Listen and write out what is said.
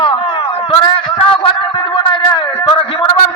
তোরা একটাও ঘর যেতে দিব না রে। তোরা কি মনে ভাবছিস?